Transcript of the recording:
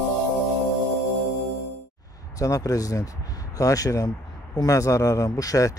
Cənab Prezident, xahiş edirəm, bu məzarların, bu şəhidlərin.